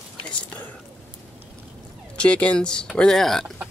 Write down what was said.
What is it, Boo? Chickens? Where they at?